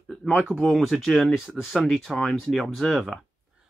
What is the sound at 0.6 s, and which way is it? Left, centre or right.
Speech, centre.